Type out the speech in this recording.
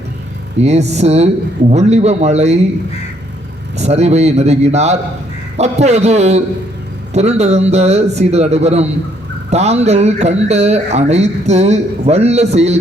இயேசு ஒலிவ மலை சரிவை நெருங்கினார். அப்போது திரண்டிருந்த சீடர் அனைவரும் தாங்கள் கண்ட அனைத்து வல்ல செயல்.